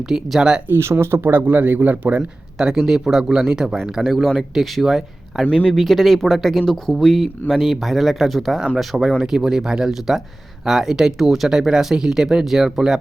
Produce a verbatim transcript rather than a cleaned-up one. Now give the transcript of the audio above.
যারা এই সমস্ত প্রোডাক্টগুলো রেগুলার পরেন তারা কিন্তু এই প্রোডাক্টগুলো নিতে পারেন, কারণ এগুলো অনেক টেকসই হয়। আর মিমি বিকেটের এই প্রোডাক্টটা কিন্তু খুবই মানে ভাইরাল একটা জুতা, আমরা সবাই অনেকেই বলি ভাইরাল জুতা। এটা একটু ওচা টাইপের আছে, হিল টাইপের, যার ফলে।